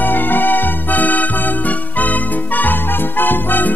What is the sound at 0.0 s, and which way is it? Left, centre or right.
Music, left.